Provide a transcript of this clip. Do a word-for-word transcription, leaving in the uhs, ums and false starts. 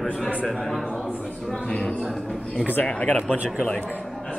Original set, man. Hmm. I mean, because I, I got a bunch of like.